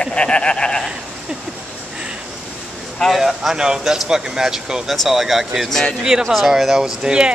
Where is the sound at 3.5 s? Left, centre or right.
Centre.